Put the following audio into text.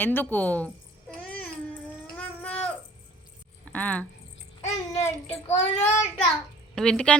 ఎందుకు? నువ్వు ఇంటికాడ.